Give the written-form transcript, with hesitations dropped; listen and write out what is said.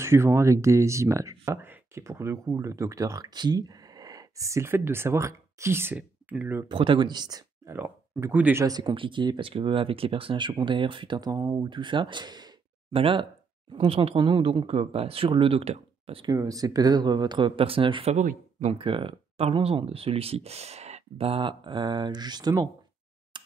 Suivant avec des images, qui est pour le coup le docteur Qui, c'est le fait de savoir qui c'est, le protagoniste. Alors, du coup, déjà, c'est compliqué parce que avec les personnages secondaires, fut un temps ou tout ça, bah là, concentrons-nous donc sur le docteur, parce que c'est peut-être votre personnage favori. Donc, parlons-en de celui-ci. Bah, justement,